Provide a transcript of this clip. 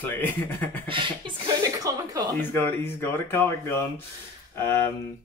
He's going to Comic-Con. He's going to Comic-Con.